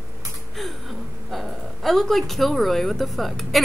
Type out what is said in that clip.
I look like Kilroy, what the fuck?